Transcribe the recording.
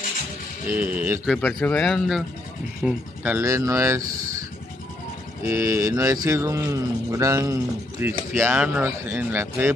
Estoy perseverando. Tal vez no he sido un gran cristiano en la fe.